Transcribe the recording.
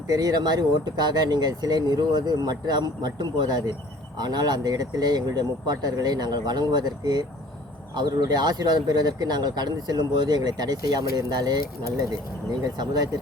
தெரிகிற மாதிரி ஓட்டுக்காக நீங்கள் சிலை நிறுவுவது மட்டும் போதாது. ஆனால் அந்த இடத்திலே எங்களுடைய முப்பாட்டர்களை நாங்கள் வணங்குவதற்கு, அவர்களுடைய ஆசீர்வாதம் பெறுவதற்கு நாங்கள் கடந்து செல்லும் போது எங்களை தடை செய்யாமல் இருந்தாலே நல்லது. நீங்கள் சமுதாயத்திற்கு.